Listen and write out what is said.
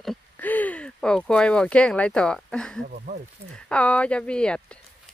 เว้าค่อยเว้าแข้งไรเถาะ Det var mörkt nu. อ๋อ อย่าเบียด